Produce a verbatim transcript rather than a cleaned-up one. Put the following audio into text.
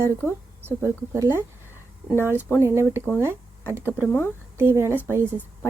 இருக்கும். சூப்பர் குக்கரில் நாலு ஸ்பூன் எண்ணெய் விட்டுக்கோங்க. அதுக்கப்புறமா தேவையான ஸ்பைசஸ்.